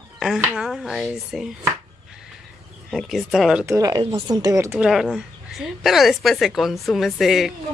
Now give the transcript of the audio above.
Ajá, ahí sí. Aquí está la verdura, es bastante verdura, ¿verdad? Sí. Pero después se consume, se